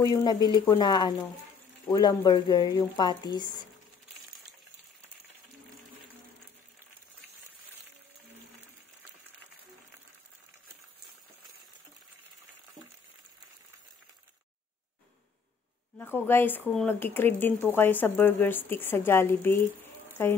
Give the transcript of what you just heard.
Yung nabili ko na ulam burger, yung patties. Nako guys, kung nagkikrib din po kayo sa burger stick sa Jollibee, kayo